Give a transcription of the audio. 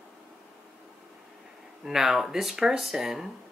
Now, this person